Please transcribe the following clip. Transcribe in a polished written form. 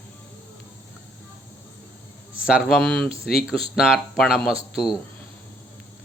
సర్వం శ్రీకృష్ణార్పణమస్తు.